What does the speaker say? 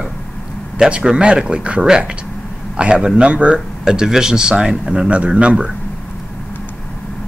That's grammatically correct. I have a number, a division sign, and another number.